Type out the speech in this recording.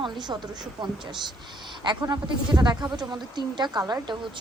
Only 1750। এখন আপনাদেরকে যেটা দেখাবো, এটার মধ্যে তিনটা কালার। এটা হচ্ছে।